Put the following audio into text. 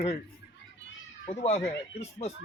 பொதுவாக கிறிஸ்துமஸ்.